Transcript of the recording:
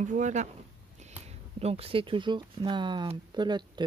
Voilà. Donc c'est toujours ma pelote.